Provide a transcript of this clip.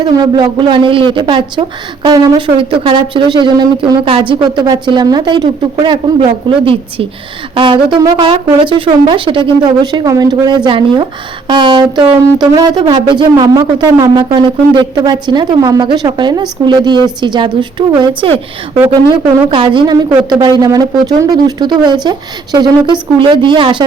তোমরা ব্লগগুলো অনেক লেটে পাচ্ছ, কারণ আমার শরীর তো খারাপ ছিল, সেই জন্য আমি কোনো কাজই করতে পারছিলাম না, তাই টুকটুক করে এখন ব্লগগুলো দিচ্ছি। তো তোমরা কারা করেছো সোমবার সেটা কিন্তু অবশ্যই কমেন্ট করে জানিও। তো তোমরা হয়তো ভাববে যে মাম্মা কোথায়, মাম্মাকে অনেকক্ষণ দেখতে পাচ্ছি না। তো মাম্মাকে সকালে না স্কুলে দিয়ে এসেছি। যা দুষ্টু হয়েছে, ওকে নিয়ে কোনো কাজই না আমি করতে পারি না, মানে প্রচণ্ড দুষ্টু তো হয়েছে, সেই জন্য ওকে স্কুলে দিয়ে আসা।